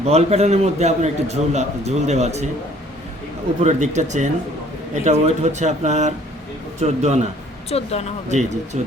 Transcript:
বল প্যাটার্নের মধ্যে আপনার একটু ঝুল ঝুল দেওয়া আছে, উপরের দিকটা চেন। এটা ওয়েট হচ্ছে আপনার 14 আনা। 14 আনা হবে। জি জি, 14।